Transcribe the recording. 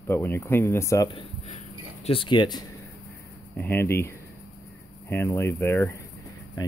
But when you're cleaning this up, just get a handy hand lathe there and